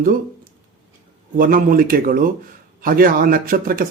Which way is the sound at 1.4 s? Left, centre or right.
Right.